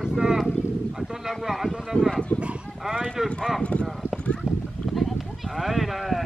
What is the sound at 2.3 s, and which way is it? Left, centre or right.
Livestock, left.